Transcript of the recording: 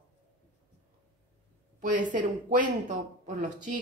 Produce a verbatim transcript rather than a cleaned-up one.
Puede ser un cuento por los chicos.